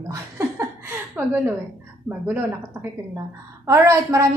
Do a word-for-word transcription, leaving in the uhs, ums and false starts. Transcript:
Magulo eh. Magulo, nakatakip yung na. Alright, maraming